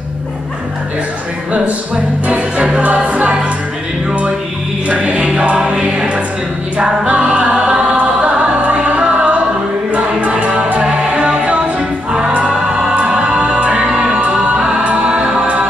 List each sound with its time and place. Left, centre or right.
2.2 s music: right
4.8 s music: right